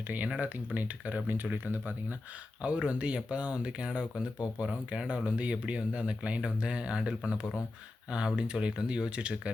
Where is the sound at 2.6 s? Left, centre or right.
Right.